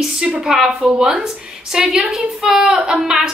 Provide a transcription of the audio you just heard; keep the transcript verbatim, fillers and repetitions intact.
Super powerful ones. So if you're looking for a mask